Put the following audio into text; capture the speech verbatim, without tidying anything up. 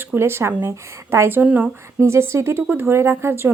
স্কুলের সামনে। তাই জন্য নিজের স্মৃতিটুকু ধরে রাখার জন্য।